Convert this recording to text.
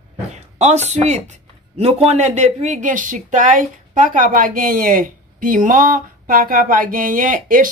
Answit, nou konnen depi gen chiktay, pa ka pa genyen piman, pa ka pa genyen.